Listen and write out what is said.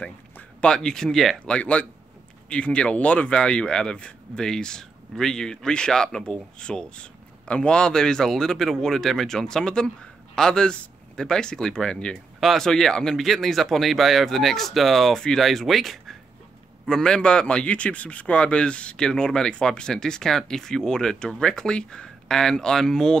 But you can, yeah, like you can get a lot of value out of these resharpenable saws. And while there is a little bit of water damage on some of them, others, they're basically brand new. So yeah, I'm going to be getting these up on eBay over the next few days, week. Remember, my YouTube subscribers get an automatic 5% discount if you order directly, and I'm more